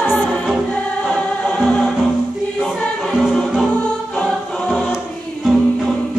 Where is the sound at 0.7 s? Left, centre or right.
Centre.